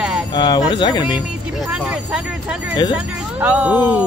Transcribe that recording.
What is that going to be? Give me hundreds, hundreds, hundreds, Is it? hundreds. Oh.